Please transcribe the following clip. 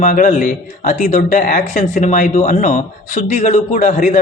ಸಿನಿಮಾಗಳಲ್ಲಿ ಅತಿ ದೊಡ್ಡ ಆಕ್ಷನ್ ಸಿನಿಮಾ ಇದು ಅನ್ನೋ ಸುದ್ದಿಗಳು ಕೂಡ.